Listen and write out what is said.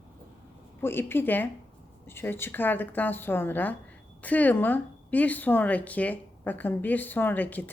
Bu ipi de şöyle çıkardıktan sonra tığımı bir sonraki, bakın bir sonraki.